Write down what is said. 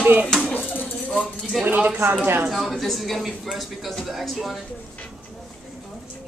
Well, you can We need to calm down. Tell that this is gonna be first because of the exponent.